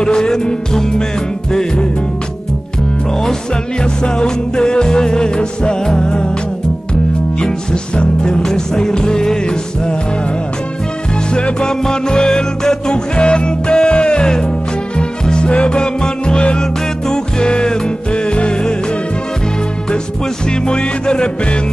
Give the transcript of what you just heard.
En tu mente no salías aún de esa incesante reza y reza. Se va Manuel de tu gente, se va Manuel de tu gente. Después y muy de repente.